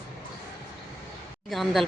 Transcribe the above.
গান্দাল।